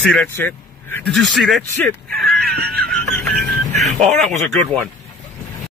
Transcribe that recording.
See that shit? Did you see that shit? Oh, that was a good one.